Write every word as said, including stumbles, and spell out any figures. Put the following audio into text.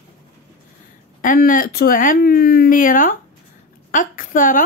أن تعمر أكثر.